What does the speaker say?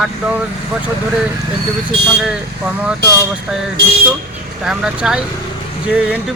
8-10 বছর ধরে এনটিপিসির সঙ্গে কর্মরত অবস্থায় যুক্ত। তাই আমরা চাই যে।